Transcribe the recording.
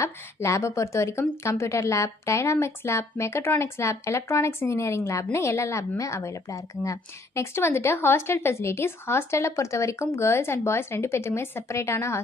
லேபை பொறுத்த வரைக்கும் computer lab, dynamics lab, mechatronics lab, electronics engineering லேப்னு எல்லா லேபுமே அவைலபிளாக இருக்குங்க. நெக்ஸ்ட் வந்துட்டு ஹாஸ்டல் ஃபெசிலிட்டிஸ். ஹாஸ்டலை பொறுத்த வரைக்கும் girls and boys ரெண்டு பேத்துக்குமே செப்பரேட்டான.